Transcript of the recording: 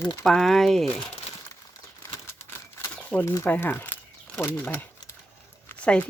ไป คนไปค่ะ คนไป ใส่